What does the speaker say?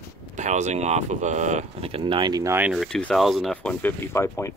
Housing off of a, I think a 99 or a 2000 F-150 5.5.